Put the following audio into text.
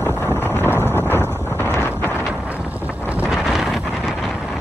(no speech)